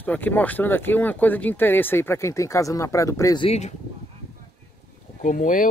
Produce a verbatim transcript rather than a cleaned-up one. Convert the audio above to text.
Estou aqui mostrando aqui uma coisa de interesse aí para quem tem casa na Praia do Presídio, como eu.